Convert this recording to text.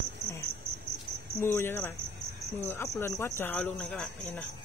Nè, mưa nha các bạn, mưa ốc lên quá trời luôn nè các bạn, nhìn nè.